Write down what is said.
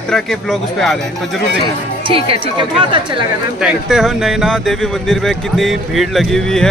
यात्रा के ब्लॉग उस पर आ रहे हैं, तो जरूर देखना। ठीक है, बहुत अच्छा लगा मैम। देखते हो नैना देवी मंदिर में कितनी भीड़ लगी हुई है।